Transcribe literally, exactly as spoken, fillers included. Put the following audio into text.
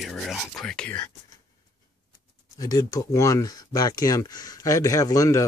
Real quick here. I did put one back in. I had to have Linda.